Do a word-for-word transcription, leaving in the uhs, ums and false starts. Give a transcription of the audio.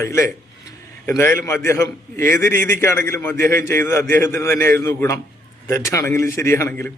അല്ലേ? എന്തായാലും അദ്ദേഹം ഏത് രീതിക്കാണെങ്കിലും അദ്ദേഹം ചെയ്തത് അദ്ദേഹത്തിന് തന്നെയായിരുന്നു ഗുണം, തെറ്റാണെങ്കിലും ശരിയാണെങ്കിലും.